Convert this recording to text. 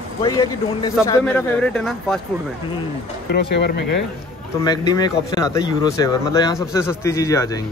वही है कि ढूंढने से सबवे मेरा फेवरेट है ना फास्ट फूड में। यूरो सेवर में गए तो मैकडी में एक ऑप्शन आता है यूरो सेवर, मतलब यहाँ सबसे सस्ती चीजें आ जाएंगी।